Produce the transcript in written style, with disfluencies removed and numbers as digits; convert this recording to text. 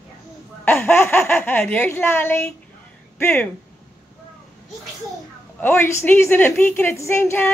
There's Lolly. Boom. Oh, are you sneezing and peeking at the same time?